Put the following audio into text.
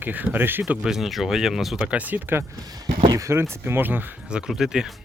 Решіток, без нічого. Є в нас така сітка, і в принципі можна закрутити.